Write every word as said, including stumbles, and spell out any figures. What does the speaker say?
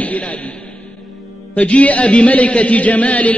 فجيء بملكة جمال.